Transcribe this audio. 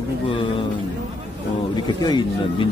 결국은 이렇게 껴있는.